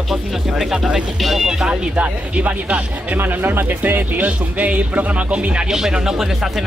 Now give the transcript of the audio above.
Cocino siempre cada vez que llego con calidad y variedad. Hermano, normal que este tío es un gay, programa con binario, pero no puedes hacer.